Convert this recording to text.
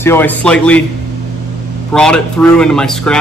See how I slightly brought it through into my scrap?